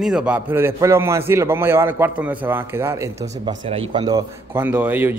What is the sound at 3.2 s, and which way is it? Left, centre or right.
A man's voice, right.